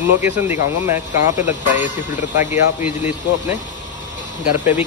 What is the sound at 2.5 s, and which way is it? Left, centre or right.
Speech, centre.